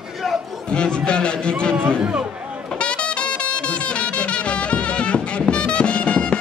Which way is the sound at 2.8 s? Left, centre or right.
Left.